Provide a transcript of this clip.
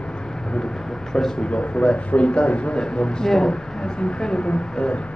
All the press we got for about 3 days, wasn't it? Non-stop. Yeah, that's incredible. Yeah.